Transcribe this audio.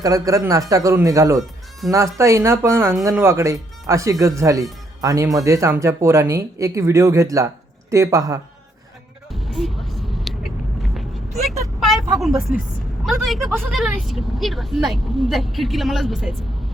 करत करत नाश्ता करून निघालोत. नाश्ता येईना पण अंगण वाकडे अशी गत झाली आणि मध्येच आमच्या पोरांनी एक व्हिडिओ घेतला, ते पहा. तू एक तर पाय फाकून बसलीस. मला तू एकदा बसू दिलं नाही तिकडे. नीट बस. नाही, जाय खिडकीला, मलाच बसायचं.